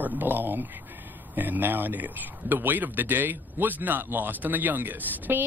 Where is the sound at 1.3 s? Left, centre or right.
Right.